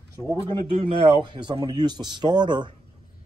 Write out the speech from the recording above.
So what we're going to do now is I'm going to use the starter.